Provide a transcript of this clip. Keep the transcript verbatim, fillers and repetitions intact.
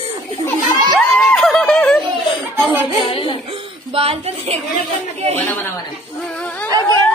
बाल तो। बना बना बना।